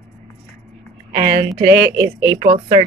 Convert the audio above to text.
And today is April 13th.